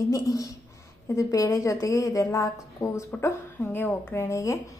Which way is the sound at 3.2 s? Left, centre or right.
Left.